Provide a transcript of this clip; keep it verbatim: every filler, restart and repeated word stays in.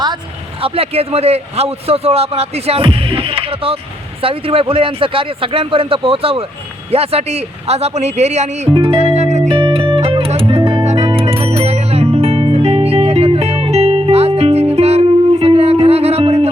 आज आपल्या केजमध्ये हा उत्सव सोहळा आपण अतिशय आनंदाने साजरा करत आहोत. सावित्रीबाई फुले यांचं कार्य सगळ्यांपर्यंत पोहोचावं यासाठी आज आपण ही फेरी आणि जनजागृती आपण सावित्रीबाई फुलेंचा रथ इकडे सज्ज झालेला आहे. सगळी टीम एकत्र येऊन आज त्यांचे विचार सगळ्या घराघरापर्यंत.